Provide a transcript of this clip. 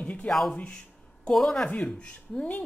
Henrique Alves, coronavírus.